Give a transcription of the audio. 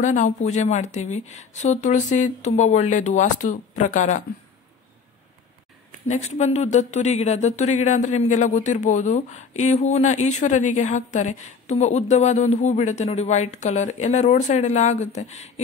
ನಾವು ಪೂಜೆ ಮಾಡ್ತೀವಿ. ಸೊ ತುಳಸಿ ತುಂಬ ಒಳ್ಳೆಯದು ವಾಸ್ತು ಪ್ರಕಾರ. ನೆಕ್ಸ್ಟ್ ಬಂದು ದತ್ತುರಿ ಗಿಡ. ದತ್ತುರಿ ಗಿಡ ಅಂದರೆ ನಿಮಗೆಲ್ಲ ಗೊತ್ತಿರ್ಬೋದು, ಈ ಹೂವನ್ನ ಈಶ್ವರನಿಗೆ ಹಾಕ್ತಾರೆ. ತುಂಬ ಉದ್ದವಾದ ಒಂದು ಹೂ ಬಿಡುತ್ತೆ ನೋಡಿ, ವೈಟ್ ಕಲರ್, ಎಲ್ಲ ರೋಡ್ ಸೈಡ್ ಎಲ್ಲ ಆಗುತ್ತೆ.